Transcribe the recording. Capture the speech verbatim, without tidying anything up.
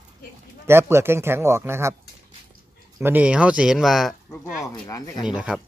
แกะเปลือกแข็งๆออกนะครับ มันนี่เฮาสิเห็นว่า นี่แหละครับ